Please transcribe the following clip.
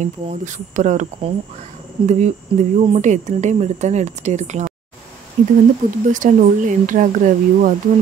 போவோம், அது சூப்பராக இருக்கும். இந்த வியூ மட்டும் எத்தனை டைம் எடுத்தாலும் எடுத்துகிட்டே இருக்கலாம். இது வந்து புது பஸ் ஸ்டாண்ட் உள்ள என்ட்ராகிற வியூ. அதுவும்.